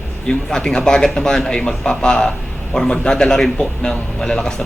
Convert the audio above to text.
Yung ating habagat naman ay magpapa or magdadala rin po ng malalakas na